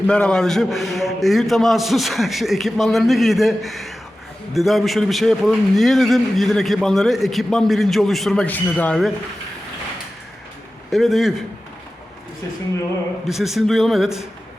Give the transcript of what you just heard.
Merhaba abicim. Eyüp de mahsus ekipmanlarını giydi. Dedi abi şöyle bir şey yapalım. Niye dedim giydin ekipmanları? Ekipman birinci oluşturmak için dedi abi. Evet Eyüp. Sesini duyalım hemen. Bir sesini duyalım evet.